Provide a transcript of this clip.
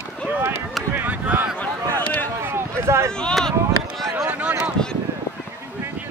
Inside. No.